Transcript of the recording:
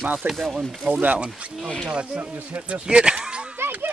Miles, take that one. Hold that one. Oh God, something just hit this. Get.